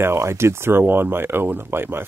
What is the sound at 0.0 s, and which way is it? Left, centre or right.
Speech, right.